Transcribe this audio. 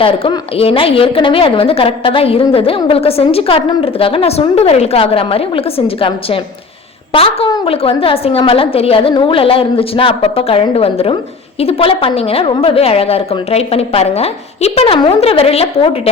இருக்கும். ஏன்னா ஏற்கனவே அது வந்து கரெக்டாக தான் இருந்தது. உங்களுக்கு செஞ்சு காட்டணுன்றதுக்காக நான் சுண்டு விரலுக்கு ஆகுற மாதிரி உங்களுக்கு செஞ்சு காமிச்சேன். பார்க்கவும் உங்களுக்கு வந்து அசிங்கமெல்லாம் தெரியாது. நூலெல்லாம் இருந்துச்சுன்னா அப்பப்போ கழண்டு வந்துடும். இது போல் பண்ணீங்கன்னா ரொம்பவே அழகாக இருக்கும். ட்ரை பண்ணி பாருங்க. இப்போ நான் மோதிர விரலில் போட்டுட்டேன்.